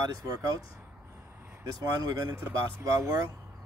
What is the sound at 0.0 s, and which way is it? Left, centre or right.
Speech, right.